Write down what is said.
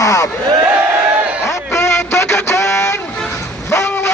আপনারা দেখেছেন। বাংলা।